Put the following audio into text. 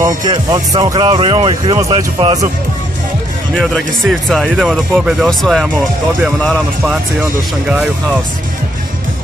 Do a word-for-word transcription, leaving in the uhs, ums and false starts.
Momke, momci, samo hrabro, imamo ih, idemo u sledeću fazu. Miodrag i Sivca, idemo do pobede, osvajamo, dobijamo naravno Špance i onda u Šangaju haos.